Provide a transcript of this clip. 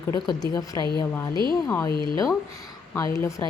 కూడా కొద్దిగా ఫ్రై అవ్వాలి ఆయిల్లో. ఫ్రై.